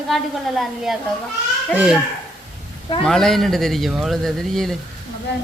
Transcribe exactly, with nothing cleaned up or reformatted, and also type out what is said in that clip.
காட்டிக்கொள்ளலாம் இல்லையா? ஏய், மழை என்னட்டு தெரியும், அவ்வளோ தெரியல.